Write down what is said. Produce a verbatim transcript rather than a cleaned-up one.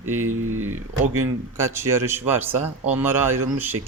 E, o gün kaç yarış varsa onlara ayrılmış şekilde.